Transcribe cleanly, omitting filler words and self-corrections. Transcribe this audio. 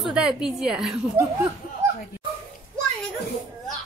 自带 BGM。我那个死！